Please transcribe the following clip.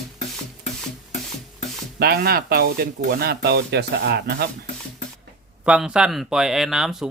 ล้างหน้าเตาจนกว่าหน้าเตาจะสะอาดนะครับ ฟังก์ชันปล่อยไอน้ำสูง